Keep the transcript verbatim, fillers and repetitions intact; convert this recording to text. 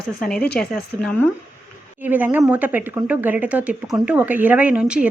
అనేది చేసేస్తున్నాము. ఈ విధంగా మూత పెట్టుకుంటూ గరిటెతో తిప్పుకుంటూ ఒక ఇరవై నుంచి.